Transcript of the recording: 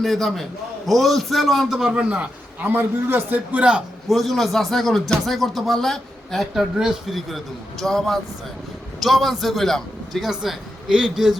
এই দামে হোলসেলও আনতে পারবেন না। আমার ভিডিওটা সেভ করে প্রয়োজন যাচাই করবেন, যাচাই করতে পারলে একটা ড্রেস ফ্রি করে দেবো। জব আনছে, জব আনছে কইলাম, ঠিক আছে? এই ড্রেস।